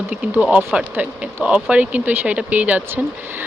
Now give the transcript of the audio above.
কিন্তু অফার থাকবে। তো অফারে কিন্তু এই শাড়িটা পেয়ে যাচ্ছেন।